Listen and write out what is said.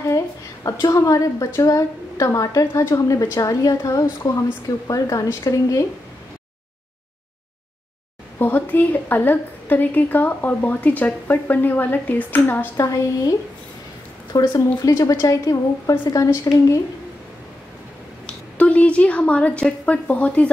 है। अब जो हमारे बचा हुआ टमाटर था जो हमने बचा लिया था उसको हम इसके ऊपर गार्निश करेंगे। बहुत ही अलग तरीके का और बहुत ही झटपट बनने वाला टेस्टी नाश्ता है ये। थोड़ा सा मूंगफली जो बचाई थी वो ऊपर से गार्निश करेंगे। तो लीजिए हमारा झटपट बहुत ही।